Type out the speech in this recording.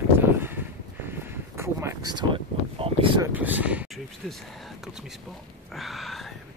And Coolmax type army surplus. Tubesters, got to me spot. Here we